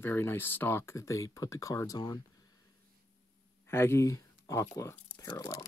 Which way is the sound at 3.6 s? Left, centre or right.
Centre.